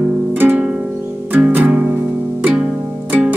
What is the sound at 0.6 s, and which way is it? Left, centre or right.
Music, centre.